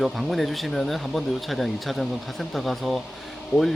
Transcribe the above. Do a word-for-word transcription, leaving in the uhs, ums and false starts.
방문해 주시면은 한 번 더 이 차량 이 차 점검 카센터 가서 오일.